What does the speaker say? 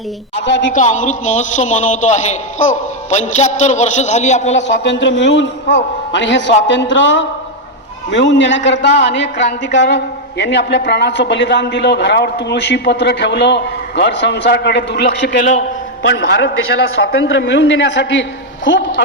आझादी का अमृत महोत्सव मनवतो आहे. हो. 75 वर्ष झाली आपल्याला स्वातंत्र्य मिळून. हो. आणि हे स्वातंत्र्य मिळवून देण्याकरता अनेक क्रांतिकारक यांनी आपल्या प्राणाचं बलिदान दिलं, घरावर तुळशी पत्र ठेवलं, घर संसाराकडे दुर्लक्ष केलं, पण भारत देशाला स्वातंत्र्य मिळवून देण्यासाठी खूप.